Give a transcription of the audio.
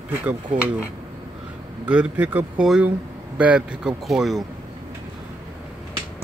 Pickup coil. Good pickup coil, bad pickup coil.